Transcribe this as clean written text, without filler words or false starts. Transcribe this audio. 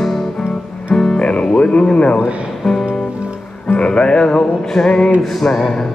And wouldn't you know it, that old chain snapped.